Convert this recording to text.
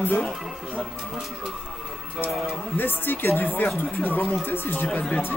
2. Nesty qui a dû faire toute une remontée, si je dis pas de bêtises.